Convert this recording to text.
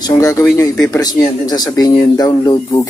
So ang gagawin nyo, ipipress nyo yan, then sasabihin nyo yung download Google.